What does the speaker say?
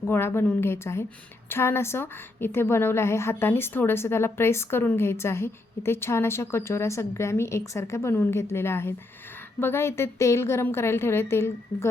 गोळा बनवून घ्यायचा आहे. छान असं इथे बनवलं आहे. हातानेच थोडंसं त्याला प्रेस करून घ्यायचं आहे. इथे छान अशा कचोऱ्या सगळ्या मी एकसारख्या बनवून घेतलेल्या आहेत. बघा, इथे तेल गरम करायला ठेवलं आहे. तेल.